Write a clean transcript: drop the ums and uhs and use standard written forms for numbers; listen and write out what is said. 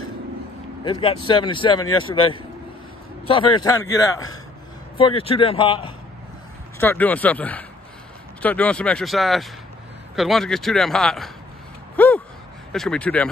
It's got 77 yesterday. So I figure it's time to get out before it gets too damn hot. Start doing something. Start doing some exercise. Because once it gets too damn hot, whew, it's gonna be too damn hot.